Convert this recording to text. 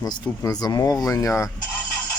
Наступне замовлення.